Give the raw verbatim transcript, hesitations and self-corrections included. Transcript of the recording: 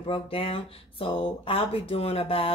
Broke down, so I'll be doing about